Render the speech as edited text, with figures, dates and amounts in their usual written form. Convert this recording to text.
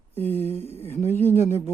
І гноїння не було.